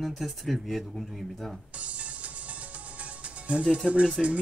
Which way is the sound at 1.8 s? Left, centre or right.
Right.